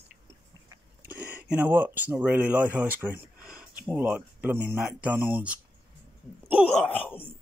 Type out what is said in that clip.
You know what? It's not really like ice cream. It's more like blooming McDonald's.